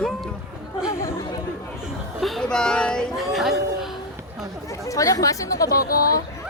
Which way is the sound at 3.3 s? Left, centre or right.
Centre.